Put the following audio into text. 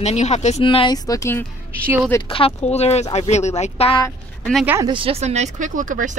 And then you have this nice looking shielded cup holders. I really like that. And again, this is just a nice quick look of our